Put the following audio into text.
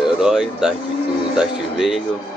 Herói, o Darth Vader.